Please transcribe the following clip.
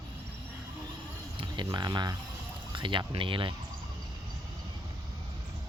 เห็นหมามา ขยับหนีเลย